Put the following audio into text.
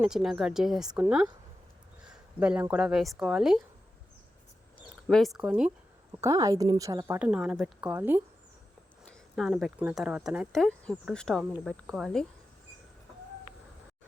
చిన్న చిన్నగా కట్ చేసేసుకున్న బెల్లం కూడా వేసుకోవాలి. వేసుకొని ఒక 5 నిమిషాల పాటు నానబెట్టుకోవాలి. నానబెట్టుకున్న తర్వాతనైతే ఇప్పుడు స్టవ్ మీద పెట్టుకోవాలి.